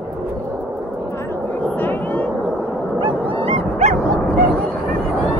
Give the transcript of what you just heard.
Excited?